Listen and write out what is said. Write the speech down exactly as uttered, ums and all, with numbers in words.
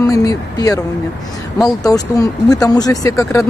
Самыми первыми. Мало того, что мы там уже все как родные.